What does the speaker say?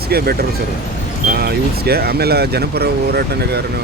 ಯೂತ್ಸ್ಗೆ better sir, ಯೂತ್ಸ್ಗೆ. ಆಮೇಲೆ ಜನಪರ ಹೋರಾಟಗಾರನ.